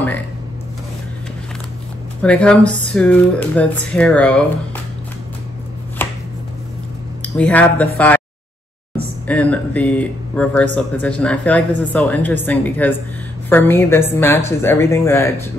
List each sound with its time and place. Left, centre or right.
2.2 s speech: centre
6.0 s chopping: centre
7.3 s speech: centre
9.3 s a woman's voice: centre